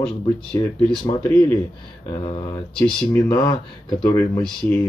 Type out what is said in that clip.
Может быть, пересмотрели те семена, которые мы сеем.